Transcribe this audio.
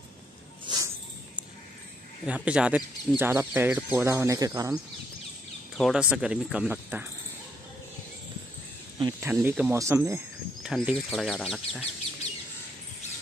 यहाँ पे ज़्यादा पेड़ पौधा होने के कारण थोड़ा सा गर्मी कम लगता है। ठंडी के मौसम में ठंडी भी थोड़ा ज़्यादा लगता है।